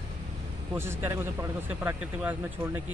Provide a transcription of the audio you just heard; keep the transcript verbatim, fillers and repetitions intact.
कोशिश करेंगे उसे पकड़ के उसके प्राकृतिक आवास में छोड़ने की।